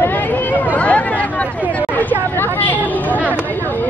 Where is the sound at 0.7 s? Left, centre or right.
Left.